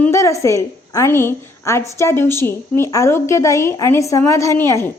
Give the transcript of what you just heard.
सुंदर असेल आणि आजच्या दिवशी मी आरोग्यदायी आणि समाधानी आहे.